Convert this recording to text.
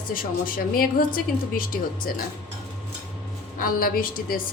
সমস্যা, মেঘ হচ্ছে কিন্তু বৃষ্টি হচ্ছে না। আল্লাহ বৃষ্টি দিচ্ছে।